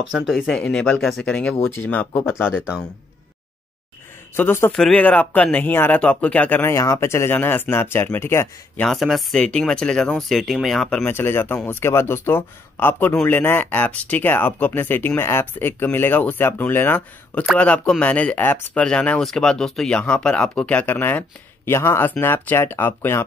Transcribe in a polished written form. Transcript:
Option, तो इसे enable कैसे करेंगे वो चीज़ मैं आपको बतला देता हूँ। सो दोस्तों फिर भी अगर आपका नहीं आ रहा है तो आपको क्या करना है, यहाँ पे चले जाना है स्नैपचैट में, ठीक है। यहाँ से मैं सेटिंग में चले जाता हूँ, सेटिंग में यहाँ पर मैं चले जाता हूँ। उसके बाद दोस्तों आपको ढूंढ लेना है ऐप्स, ठीक है। आपको अपने सेटिंग में ऐप्स एक मिलेगा, उससे आप ढूंढ लेना। उसके बाद आपको मैनेज ऐप्स पर जाना है। उसके बाद दोस्तों यहाँ पर आपको क्या करना है, यहाँ स्नैपचैट आपको यहाँ